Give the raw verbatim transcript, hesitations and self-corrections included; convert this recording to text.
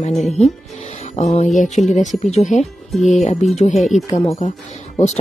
रहीम। ये actually recipe जो है ये अभी जो है ईद का मौका वो।